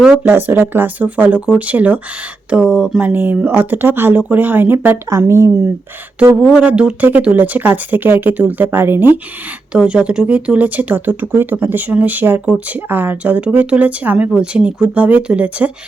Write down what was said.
Plus ওরা ক্লাসও follow করছিল। তো মানে অতটা ভালো করে হয়নি, বাট আমি তবুও ওরা দূর থেকে তুলেছে, কাছ থেকে আর কি তুলতে পারেনি। তো যতটুকুই তুলেছে ততটুকুই তোমাদের সঙ্গে শেয়ার করছি। আর যতটুকুই তুলেছে আমি বলছি নিখুঁতভাবেই তুলেছে।